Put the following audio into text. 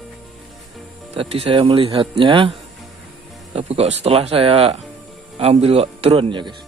Tadi saya melihatnya, tapi kok setelah saya ambil kok drone ya guys.